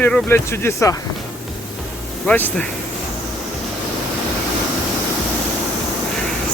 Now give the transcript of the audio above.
Роблять чудеса. Бачите?